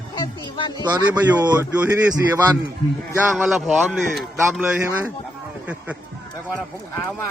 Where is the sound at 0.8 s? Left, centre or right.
Centre.